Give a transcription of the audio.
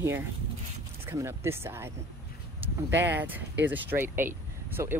Here, it's coming up this side. That is a straight 8. So it